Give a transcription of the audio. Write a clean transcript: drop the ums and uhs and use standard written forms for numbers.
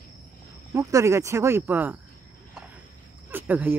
목도리가 최고 이뻐. 걔가.